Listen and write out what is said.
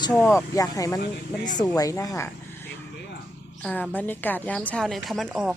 ชอบอยากให้มันสวยนะคะ บรรยากาศยามเช้าเนี่ยถ้ามันออก